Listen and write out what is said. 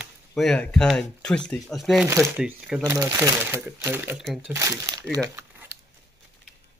We are kind twisties. I scan twisties because I'm not a scanner, so I scan twisties. Here you go.